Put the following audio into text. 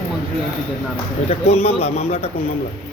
মন্ত্রী এমপিদের নাম। এটা কোন মামলা? মামলাটা কোন মামলা?